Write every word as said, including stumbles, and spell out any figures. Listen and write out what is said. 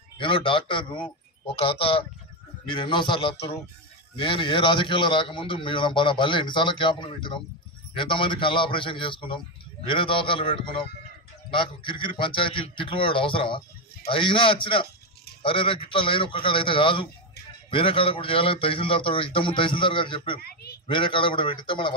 నేను డాక్టర్ను, ఒక కథ మీరు ఎన్నోసార్లు వస్తారు. నేను ఏ రాజకీయాల్లో రాకముందు మేము మన బల్లె ఎన్నిసార్లు క్యాంపులు పెట్టినాం, ఎంతమంది కళ్ళ ఆపరేషన్ చేసుకున్నాం, వేరే దవాఖాలు పెట్టుకున్నాం. నాకు కిరికిరి పంచాయతీ తిట్లు వాడు అవసరమా? అయినా వచ్చిన అరే రే గిట్ల లైన్ ఒక్క కాడ అయితే కాదు, వేరే కాడ కూడా చేయాలని తహసీల్దార్తో ఇంతకుముందు తహసీల్దార్ గారు చెప్పారు, వేరే కాడ కూడా పెట్టితే మన.